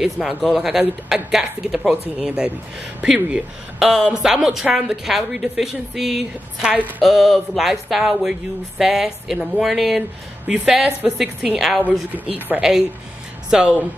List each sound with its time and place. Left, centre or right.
0.0 s speech: centre
10.4 s speech: centre
11.1 s speech: centre
12.1 s speech: right
12.5 s speech: centre